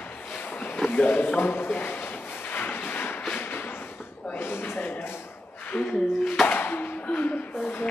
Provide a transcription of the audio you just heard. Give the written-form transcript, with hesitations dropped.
You got this one? Yeah. Oh, wait, you can set it down.